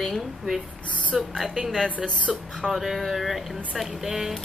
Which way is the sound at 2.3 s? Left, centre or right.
Centre.